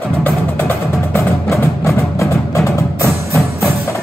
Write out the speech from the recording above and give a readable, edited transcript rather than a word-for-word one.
(no speech)